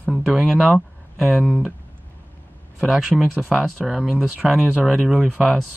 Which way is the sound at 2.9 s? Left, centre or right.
Centre.